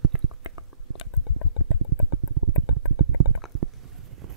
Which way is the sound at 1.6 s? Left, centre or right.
Right.